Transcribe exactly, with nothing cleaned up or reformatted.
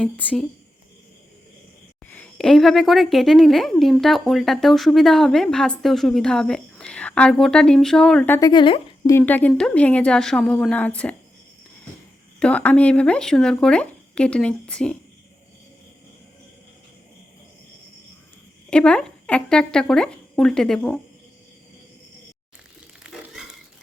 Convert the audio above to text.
নিচ্ছি। এইভাবে করে কেটে নিলে ডিমটা উল্টাতেও সুবিধা হবে, ভাজতেও সুবিধা হবে। আর গোটা ডিম সহ উল্টাতে গেলে ডিমটা কিন্তু ভেঙে যাওয়ার সম্ভাবনা আছে। তো আমি এইভাবে সুন্দর করে কেটে নিচ্ছি। এবার একটা একটা করে উল্টে দেব।